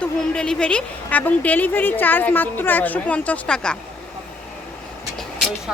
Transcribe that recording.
Home delivery এবং delivery charge মাত্র 150 টাকা।